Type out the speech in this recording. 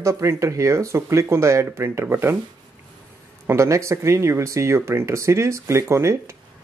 The printer here, so click on the add printer button. On the next screen you will see your printer series, click on it.